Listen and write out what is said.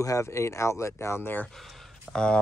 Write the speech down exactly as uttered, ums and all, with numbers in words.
Have an outlet down there. Um,